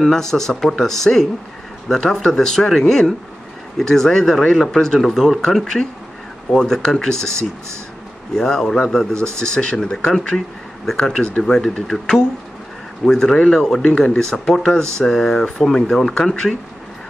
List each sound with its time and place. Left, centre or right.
0.0 s speech: centre
11.1 s speech: centre